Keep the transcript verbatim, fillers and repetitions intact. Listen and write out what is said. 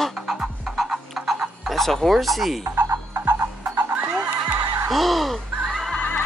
That's a horsey.